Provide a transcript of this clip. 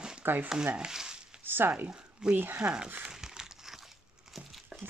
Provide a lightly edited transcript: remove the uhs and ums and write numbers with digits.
go from there. So we have,